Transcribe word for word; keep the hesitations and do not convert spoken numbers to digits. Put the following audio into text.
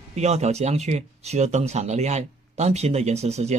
第二条接上去，须得登场的厉害，但拼的延时时间。